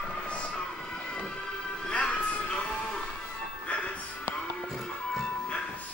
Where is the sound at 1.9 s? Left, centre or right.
Left.